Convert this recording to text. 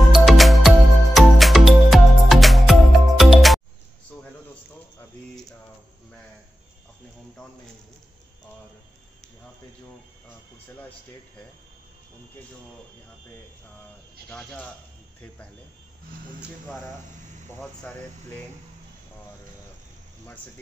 So hello दोस्तों, अभी मैं अपने होम टाउन में ही हूँ और यहाँ पे जो कुर्सेला स्टेट है उनके जो यहाँ पे राजा थे पहले, उनके द्वारा बहुत सारे प्लेन और मर्सिडीज।